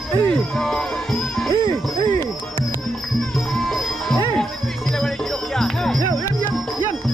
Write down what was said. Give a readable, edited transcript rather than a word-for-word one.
Difficile quelle ginocchiate.